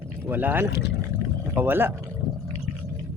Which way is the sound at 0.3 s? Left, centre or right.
Right.